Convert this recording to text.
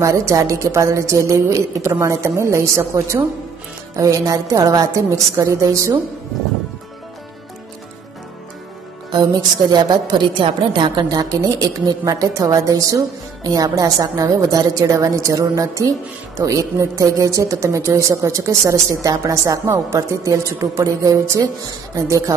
તમારે જાડી કે પાતળી જે લેવી હોય એ પ્રમાણે તમે લઈ શકો છો. હવે એના રીતે હળવા હાથે મિક્સ કરી દઈશું. હવે મિક્સ કર્યા બાદ ફરીથી આપણે ઢાંકણ ઢાંકીને 1 મિનિટ માટે થવા દઈશું. અહીંયા આપણે આ શાકને હવે વધારે ચડવવાની જરૂર નથી. તો 1 મિનિટ થઈ ગઈ છે. તો તમે જોઈ શકો છો કે સરસ રીતે આપણા શાકમાં ઉપરથી તેલ છૂટું પડી ગયું છે અને દેખાવ.